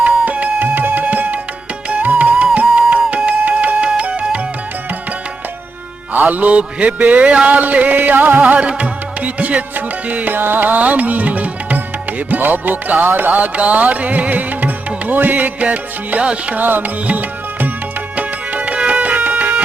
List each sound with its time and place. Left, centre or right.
0.3 s music: right
6.1 s mantra: right
12.3 s music: right
16.6 s music: right